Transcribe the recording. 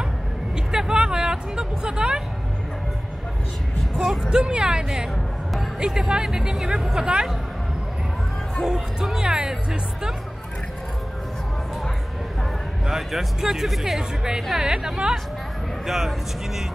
İlk defa hayatımda bu kadar korktum yani. İlk defa dediğim gibi bu kadar korktum yani, tırstım. Ya gerçekten Kötü bir tecrübeydi evet ama Ya içkini.